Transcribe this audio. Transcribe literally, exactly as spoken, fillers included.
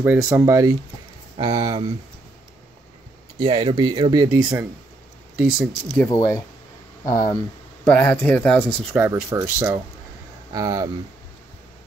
Away to somebody. Um, yeah, it'll be it'll be a decent decent giveaway. Um, but I have to hit a thousand subscribers first, so um,